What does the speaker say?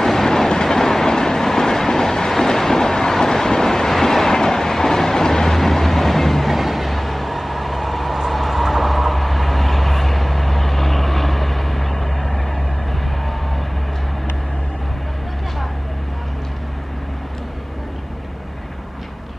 (no speech)